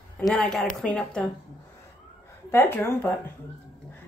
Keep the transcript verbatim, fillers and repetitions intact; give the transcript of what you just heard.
And then I gotta clean up the bedroom, but